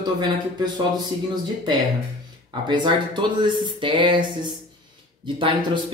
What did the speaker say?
Eu tô vendo aqui o pessoal dos signos de terra. Apesar de todos esses testes, de estar